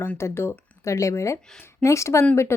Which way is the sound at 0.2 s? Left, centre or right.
Left.